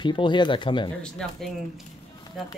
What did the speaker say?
People here that come in? There's nothing.